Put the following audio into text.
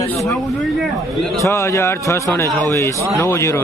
6626, નવું જીરું.